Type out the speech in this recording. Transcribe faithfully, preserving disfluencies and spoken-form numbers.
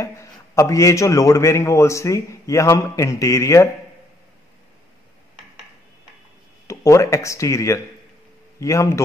अब ये जो load bearing walls थी ये हम इंटीरियर और एक्सटीरियर ये हम दो।